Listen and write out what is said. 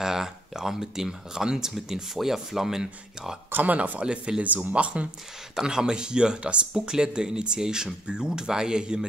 Ja, mit dem Rand, mit den Feuerflammen. Ja, kann man auf alle Fälle so machen. Dann haben wir hier das Booklet der Initiation Blutweihe hier mit.